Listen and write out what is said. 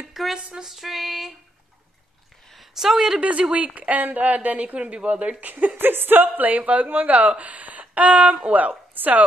Christmas tree. So we had a busy week and Danny couldn't be bothered to stop playing Pokemon Go. Well, so.